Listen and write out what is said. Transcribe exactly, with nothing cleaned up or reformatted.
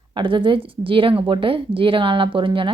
அடுத்தது ஜீரகம் போட்டு ஜீரகம் நல்லா பொரிஞ்சோன்னே.